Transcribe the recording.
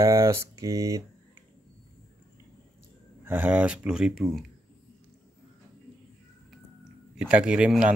Skit HH 10.000. Kita kirim.